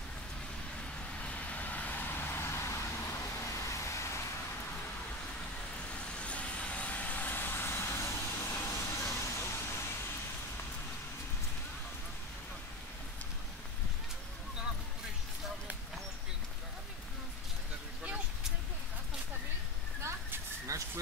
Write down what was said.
De la București, stau eu, Eu, asta am stabilit, da? Mergi cu